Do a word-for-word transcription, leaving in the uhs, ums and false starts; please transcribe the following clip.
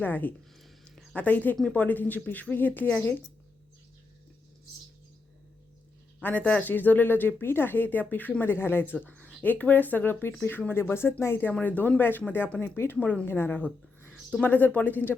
आहे. आता इथे एक मी पॉलिथिनची पिशवी घेतली आहे आणि आता शिजवलेलं जे पीठ आहे त्या पिशवीमध्ये घालायचं. एक वेळेस सगळं पीठ पिशवीमध्ये बसत नाही, त्यामुळे दोन बॅचमध्ये आपण हे पीठ मळून घेणार आहोत. तुम्हाला जर पॉलिथिनच्या